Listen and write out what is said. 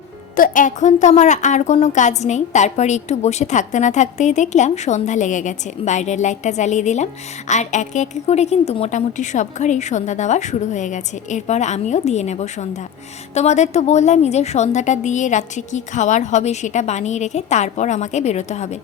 তো এখন তো আমার আর কোনো কাজ নেই। তারপর একটু বসে থাকতে না থাকতেই দেখলাম সন্ধ্যা লেগে গেছে। বাইরের লাইটটা জ্বালিয়ে দিলাম, আর একে একে করে কিন্তু মোটামুটি সব ঘরেই সন্ধ্যা দেওয়া শুরু হয়ে গেছে। এরপর আমিও দিয়ে নেব সন্ধ্যা। তোমাদের তো বললামই যে সন্ধ্যাটা দিয়ে রাত্রে কি খাওয়ার হবে সেটা বানিয়ে রেখে তারপর আমাকে বেরোতে হবে।